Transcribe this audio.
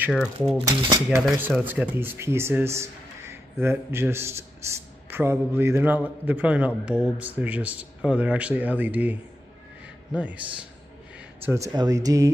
Sure, hold these together. So it's got these pieces that just probably, they're probably not bulbs. They're just, oh, they're actually LED. Nice. So it's LED.